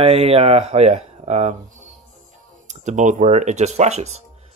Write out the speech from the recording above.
The mode where it just flashes.